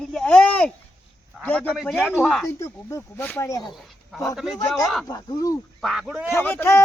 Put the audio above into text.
એ જો જો પડ્યા હવે તમે જ્યાં ડોહા. ને તો ખૂબે ખૂબે પડ્યા. હવે તમે જ્યાં હો. ભાગડું. પાઘડું નહીં, હવે તમે. ખરેખર.